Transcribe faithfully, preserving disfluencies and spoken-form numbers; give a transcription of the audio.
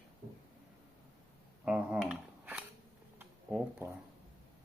Ага. Опа.